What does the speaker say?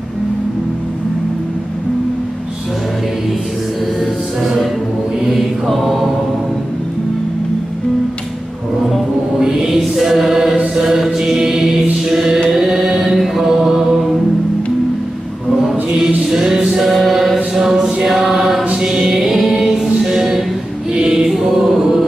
舍利子，色不异空，空不异色，色即是空，空即是色，受想行识亦复。